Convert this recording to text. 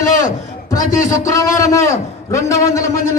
ప్రతి శుక్రవారము 200 మందిని.